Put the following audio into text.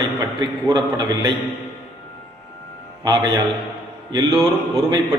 பற்றி கூறப்படவில்லை. ஆகையால் எல்லோரும் ஒருமைப்பட்டு.